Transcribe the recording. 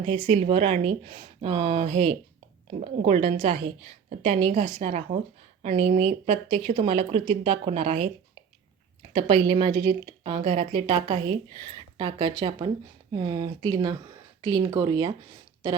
हे सिल्वर आणि हे गोल्डनचं आहे, तर त्यांनी घासणार आहोत आणि मी प्रत्यक्ष तुम्हाला कृतीत दाखवणार आहे. तर पहिले माझे जे घरातले टाक आहे, टाकाचे आपण क्लीन करूया. तर.